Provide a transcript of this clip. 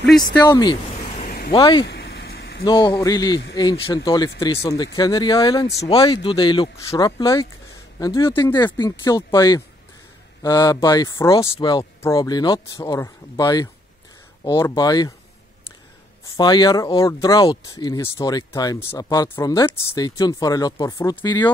Please tell me, why no really ancient olive trees on the Canary Islands? Why do they look shrub-like? And do you think they have been killed by frost? Well, probably not, or by fire or drought in historic times. Apart from that, stay tuned for a lot more fruit video.